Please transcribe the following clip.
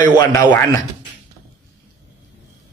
Waan dhaawacana.